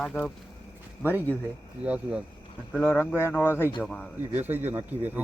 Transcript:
આગળ મરી ગયું છે. એ સાચી વાત. અને પેલો રંગો એનો ઓળો થઈ ગયો મારો. એ વેસાઈ ગયો, નક્કી વેસાઈ.